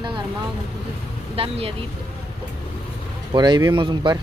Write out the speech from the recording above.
Andan armados, entonces da miedito. Por ahí vimos un par.